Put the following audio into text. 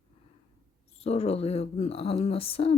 Zor oluyor bunun alması.